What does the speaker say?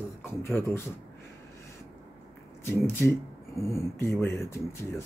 孔雀都是锦鸡，地位的锦鸡也。